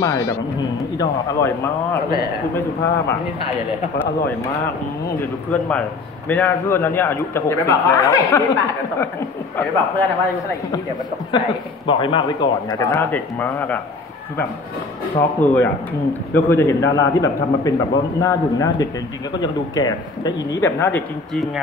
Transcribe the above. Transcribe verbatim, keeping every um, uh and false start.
ใหม่แบบอื้อหืออีดอกอร่อยมากพูดไม่สุภาพอ่ะ นี่ถ่ายอยู่เลย อร่อยมากอืมเดี๋ยวดูเพื่อนใหม่ ไม่น่าเชื่อนะเนี่ยอายุจะหก อย่าไปบอก สิบแล้ว ว่าพี่ปากจะตกอย่าไปบอกเพื่อนนะว่าอายุเท่าไหร่อีเดี๋ยวมันตกใจ บอกให้มากไว้ก่อนไงแต่หน้าเด็กมากอ่ะคือแบบช็อกเลยอ่ะอืมเราเคยจะเห็นดาราที่แบบทำมาเป็นแบบว่าหน้าดุ่งหน้าเด็กแต่จริงๆแล้วก็ยังดูแก่แต่อีนี้แบบหน้าเด็กจริงๆอ่ะ